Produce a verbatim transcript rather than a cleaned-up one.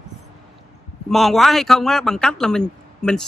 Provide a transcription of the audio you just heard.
Mòn quá hay không á, bằng cách là mình mình.